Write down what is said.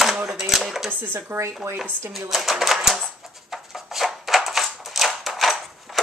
Motivated, this is a great way to stimulate their minds.